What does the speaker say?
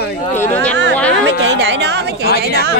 Chị đi nhanh quá. Mấy chị để đó, mấy chị để đó.